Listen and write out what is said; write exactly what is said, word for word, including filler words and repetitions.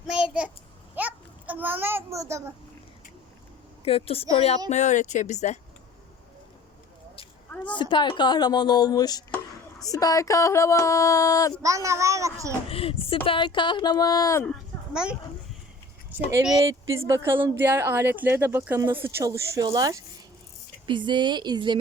Maydı. Yap. Mama burada mı? Göktuğ spor yapmayı öğretiyor bize. Süper kahraman olmuş. Süper kahraman. Bana ver bakayım. Süper kahraman. Ben Evet, biz bakalım diğer aletlere de bakalım nasıl çalışıyorlar. Bizi izlemeyi